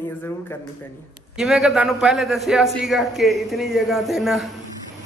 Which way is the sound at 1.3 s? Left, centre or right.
Centre.